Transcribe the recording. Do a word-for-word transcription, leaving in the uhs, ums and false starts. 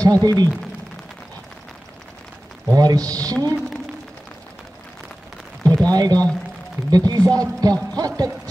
देवी और शूट बताएगा नतीजा कहां तक।